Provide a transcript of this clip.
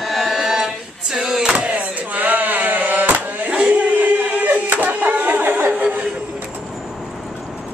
To yesterday.